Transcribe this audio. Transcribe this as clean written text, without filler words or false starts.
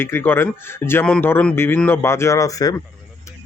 বিক্রি করেন। যেমন ধরুন বিভিন্ন বাজার আছে।